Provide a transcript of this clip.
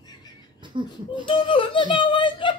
Tulo na laway niya.